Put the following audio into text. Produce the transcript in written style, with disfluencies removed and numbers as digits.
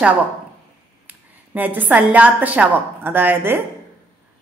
ശവം, നജസല്ലാത്ത ശവം, അതായത്.